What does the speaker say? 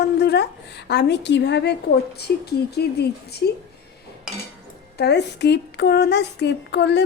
বন্ধুরা, আমি কিভাবে করছি, কি কি দিচ্ছি, তাহলে স্কিপ করো না, স্কিপ করলে।